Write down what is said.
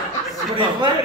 But he's